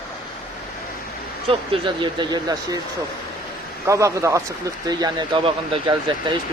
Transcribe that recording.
Çox gözəl yerdə yerləşir, çox. Qabağı da açıqlıqdır, yəni qabağında gələcəkdə heç bir